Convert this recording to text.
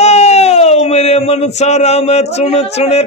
मेरे मनसारा में चुन चुन।